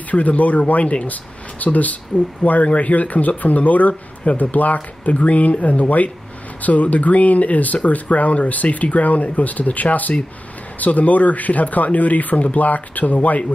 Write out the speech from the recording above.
Through the motor windings. So this wiring right here that comes up from the motor, you have the black, the green, and the white. So the green is the earth ground or a safety ground. It goes to the chassis. So the motor should have continuity from the black to the white.